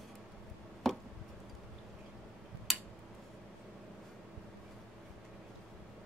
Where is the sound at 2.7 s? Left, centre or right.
Centre.